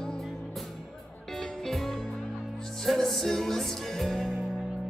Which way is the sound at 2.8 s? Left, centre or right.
Centre.